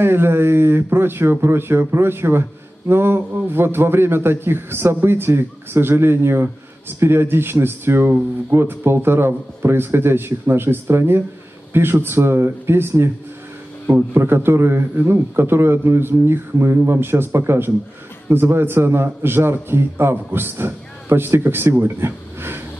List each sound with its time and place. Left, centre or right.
0.0 s speech: right
14.1 s a man's voice: right